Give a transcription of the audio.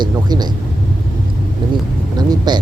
ยงนกที่ไหน มันมีแปด